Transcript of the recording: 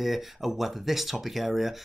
Of whether this topic area